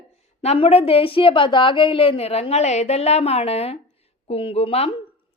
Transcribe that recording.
നമ്മുടെ ദേശീയ പതാകയിലെ നിറങ്ങൾ ഏതെല്ലാമാണ്? കുങ്കുമം,